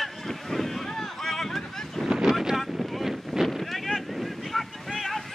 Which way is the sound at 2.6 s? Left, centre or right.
Centre.